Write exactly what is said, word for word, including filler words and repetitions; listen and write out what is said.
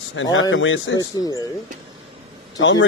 And how can we assist? Requesting you to I'm